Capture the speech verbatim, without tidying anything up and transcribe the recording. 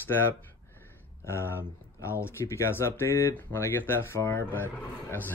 Step. Um, I'll keep you guys updated when I get that far, but as